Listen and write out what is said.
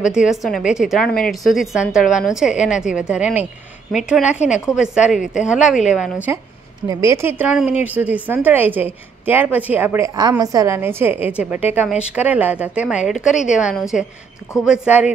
બધી વસ્તુને 2થી 3 મિનિટ સુધી જ સંતળવાનું છે, એનાથી વધારે નહીં. મીઠું નાખીને ખૂબ જ સારી રીતે હલાવી લેવાનું છે અને 2થી 3 મિનિટ સુધી સંતળાઈ જાય ત્યાર પછી આપણે આ મસાલાને છે એ જે બટેકા મેશ કરેલા હતા તેમાં એડ કરી દેવાનું છે. તો ખૂબ જ સારી.